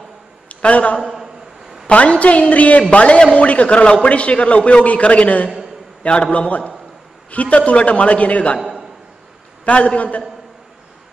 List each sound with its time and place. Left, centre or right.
0.5 s a man's voice: left
1.1 s a sound: centre
1.9 s a man's voice: left
9.7 s a man's voice: left